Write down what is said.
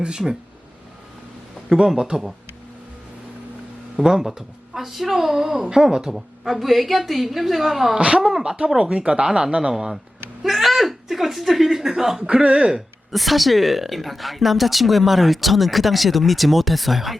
냄새 심해. 여보, 한번 맡아봐. 여보, 한번 맡아봐. 아, 싫어. 한 번 맡아봐. 아, 뭐 애기한테 입냄새가 나. 아, 한 번만 맡아보라고. 그러니까 나는 안 나나만. 잠깐, 진짜 비린내 나. 그래. 사실 남자친구의 말을 저는 그 당시에도 믿지 못했어요.